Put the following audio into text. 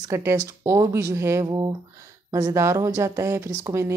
इसका टेस्ट और भी जो है वो मज़ेदार हो जाता है। फिर इसको मैंने।